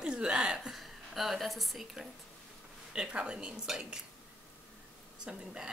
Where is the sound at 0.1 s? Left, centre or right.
Centre.